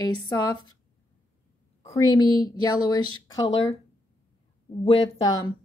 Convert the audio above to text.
A soft, creamy, yellowish color with